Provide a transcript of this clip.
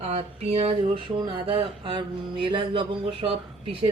আর পেঁয়াজ, রসুন, আদা আর এলাচ, লবঙ্গ সব পিষে।